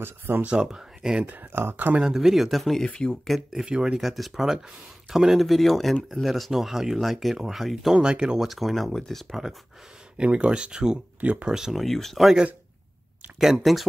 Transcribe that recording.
Us a thumbs up and comment on the video. Definitely, if you already got this product, comment on the video and let us know how you like it or how you don't like it or what's going on with this product in regards to your personal use. All right, guys, again, thanks for